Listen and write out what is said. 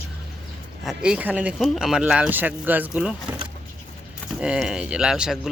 আর এইখানে দেখুন আমার লাল শাক গাছগুলো, এই যে লাল শাকগুলো।